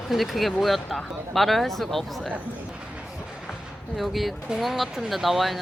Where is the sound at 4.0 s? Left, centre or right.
Centre.